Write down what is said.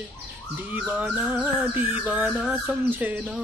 दीवाना दीवाना समझे ना।